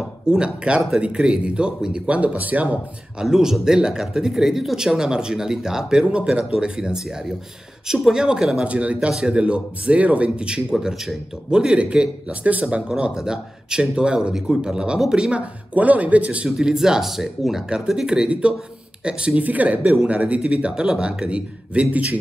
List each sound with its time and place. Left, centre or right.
0.3 s speech: centre
2.1 s speech: right
3.2 s speech: centre; by 12.8 s right
13.0 s speech: centre
15.7 s speech: right
16.4 s speech: centre